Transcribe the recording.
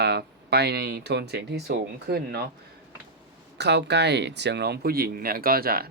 ไปในโทนเสียงที่สูงขึ้นเนาะ เข้าใกล้เสียงร้องผู้หญิงเนี่ยก็จะ